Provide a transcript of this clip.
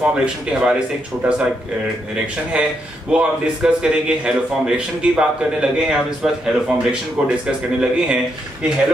Reaction के हवाले से एक छोटा सा रिएक्शन है, वो हम डिस्कस करेंगे। हैलोफॉर्म रिएक्शन की बात करने लगे हैं हम इस वक्त, हैलोफॉर्म रिएक्शन को डिस्कस करने लगे हैं कि